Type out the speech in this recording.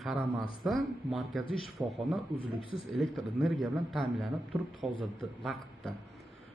Qaramasdan markaziy shifoxona uzluksiz elektr energiya bilan ta'minlanib turibdi hozirgi vaqtda.